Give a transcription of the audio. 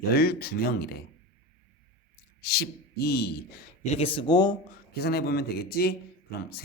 12명이래. 12 이렇게 쓰고 계산해보면 되겠지? 그럼.